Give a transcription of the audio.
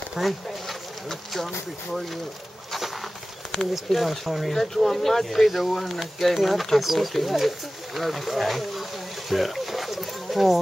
Hey? It's gone before you. Yeah, this big one's coming around. That one might be the one that gave me tickles in the Okay. Yeah. Oh,